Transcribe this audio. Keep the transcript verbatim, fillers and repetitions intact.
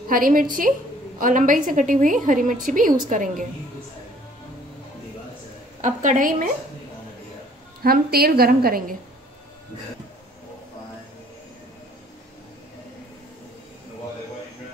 हरी मिर्ची और लंबाई से कटी हुई हरी मिर्ची भी यूज़ करेंगे। अब कढ़ाई में हम तेल गरम करेंगे।